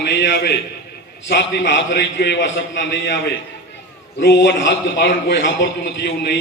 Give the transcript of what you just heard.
નહીં આવે. છાતીમાં હાથ રહી ગયો એવા સપના નહીં આવે. રોવન હાથ પાલન કોઈ સાંભળતું નથી એવું નહીં.